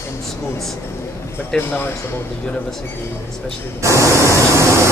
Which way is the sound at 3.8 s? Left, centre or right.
Right.